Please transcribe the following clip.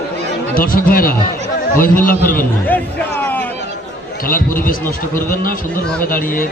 দর্শক ভাইরা হই হুল্লা করবেন না, খেলার পরিবেশ নষ্ট করবেন না, সুন্দরভাবে দাঁড়িয়ে।